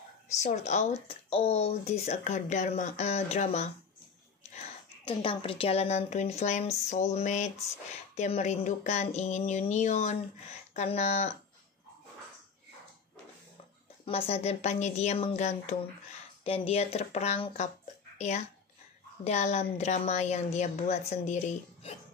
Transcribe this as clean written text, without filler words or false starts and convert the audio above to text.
Sort out all this drama tentang perjalanan twin flames, soulmates. Dia merindukan, ingin union karena masa depannya dia menggantung dan dia terperangkap ya dalam drama yang dia buat sendiri.